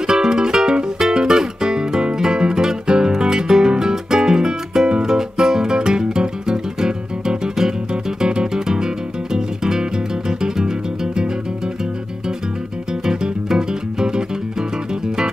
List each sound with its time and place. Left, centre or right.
0.0 s music: right
13.0 s music: right